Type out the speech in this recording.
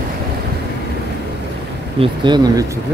Niestety,